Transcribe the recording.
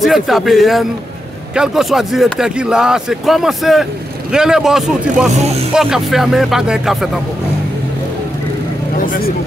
Direktè APN, kèlkeswa direktè ki la, se kòmanse rele bòs ou, di bòs ou, Okap fèmen, pa gen anyen k ka fèt ankò.